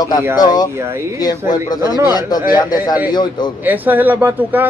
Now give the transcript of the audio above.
Cantó, quién fue el procedimiento, de dónde salió y todo. Esa es la batucada.